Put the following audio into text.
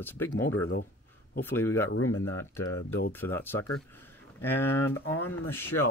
It's a big motor though. Hopefully we got room in that build for that sucker. And on the shelf.